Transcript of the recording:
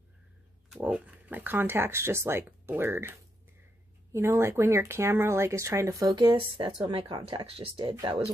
Whoa, my contacts just like blurred. You know, like when your camera like is trying to focus, that's what my contacts just did. That was